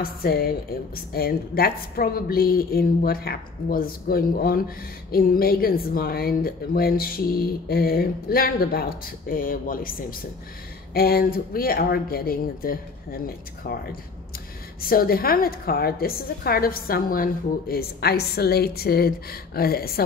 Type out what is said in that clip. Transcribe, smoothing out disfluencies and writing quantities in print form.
And that's probably in what was going on in Meghan's mind when she learned about Wallis Simpson. And we are getting the Hermit card. So the Hermit card, this is a card of someone who is isolated,